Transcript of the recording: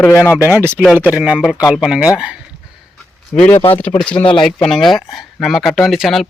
வேணும் அப்படின்னா டிஸ்பிளேல தெரியுற நம்பருக்கு கால் பண்ணுங்கள். வீடியோ பார்த்துட்டு பிடிச்சிருந்தா லைக் பண்ணுங்கள். நம்ம கட்டவண்டி சேனல்.